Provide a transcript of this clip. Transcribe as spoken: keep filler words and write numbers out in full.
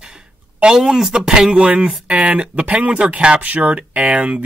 owns the penguins, and the penguins are captured, and